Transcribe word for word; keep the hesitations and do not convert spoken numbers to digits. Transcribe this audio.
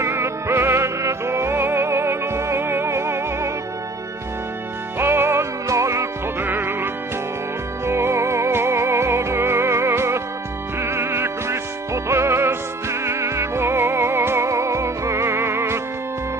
Perdono dall'alto del Morrone di Cristo testimone.